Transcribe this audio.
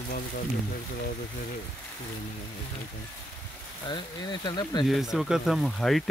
ये इस वक्त हम हाई।